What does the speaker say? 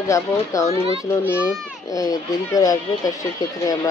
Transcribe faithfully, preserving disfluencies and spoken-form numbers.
যাবো, তা উনি বলছিল উনি দেরি করে আসবে, তা সেক্ষেত্রে আমরা।